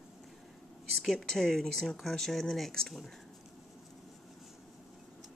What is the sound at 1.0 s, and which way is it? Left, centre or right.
A woman's voice, centre.